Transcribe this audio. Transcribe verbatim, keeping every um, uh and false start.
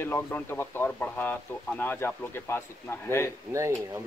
Lockdown का वक्त और बढ़ा तो अनाज आप लोग के पास उतना है? नहीं, नहीं हम।